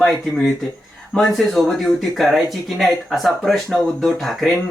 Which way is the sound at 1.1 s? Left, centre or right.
Centre.